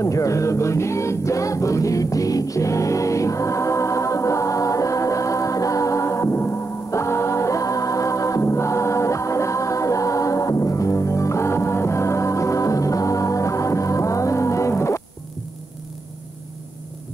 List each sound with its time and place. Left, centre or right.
0.0 s music: left